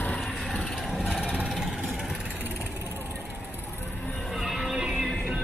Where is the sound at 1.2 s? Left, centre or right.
Centre.